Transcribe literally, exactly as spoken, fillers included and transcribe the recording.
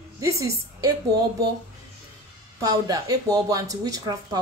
This is Ekpo Obo powder, Ekpo Obo anti-witchcraft powder.